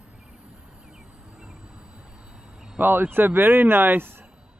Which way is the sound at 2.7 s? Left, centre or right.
Right.